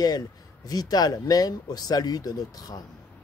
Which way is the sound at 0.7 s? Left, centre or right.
Left.